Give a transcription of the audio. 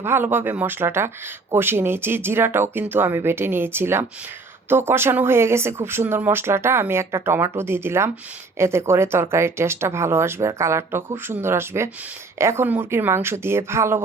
ভালোভাবে মশলাটা কষিয়ে নিয়েছি। জিরাটাও কিন্তু আমি বেটে নিয়েছিলাম। তো কষানো হয়ে গেছে খুব সুন্দর মশলাটা। আমি একটা টমেটো দিয়ে দিলাম, এতে করে তরকারির টেস্টটা ভালো আসবে আর কালারটাও খুব সুন্দর আসবে। এখন মুরগির মাংস দিয়ে ভালো।